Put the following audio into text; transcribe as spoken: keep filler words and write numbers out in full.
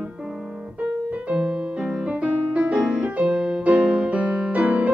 (no speech)